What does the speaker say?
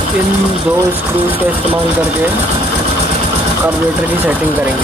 इन दो स्क्रूज का इस्तेमाल करके कार्बोरेटर की सेटिंग करेंगे।